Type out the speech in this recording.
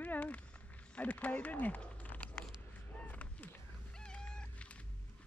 Who knows? I'd have played, didn't you?